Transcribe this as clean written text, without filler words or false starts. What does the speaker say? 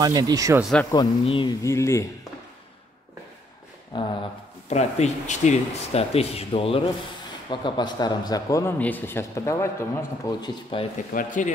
Момент еще закон не ввели про 400 тысяч долларов. Пока по старым законам, если сейчас подавать, то можно получить по этой квартире.